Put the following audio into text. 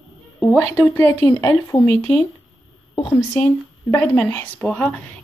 31,250 بعد ما نحسبوها.